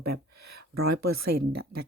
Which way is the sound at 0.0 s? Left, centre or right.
Right.